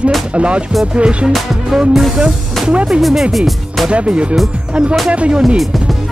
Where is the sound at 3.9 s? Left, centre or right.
Right.